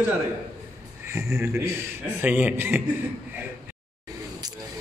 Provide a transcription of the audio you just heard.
जा रहे हैं। सही है।